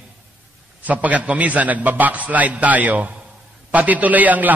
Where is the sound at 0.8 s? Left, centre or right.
Right.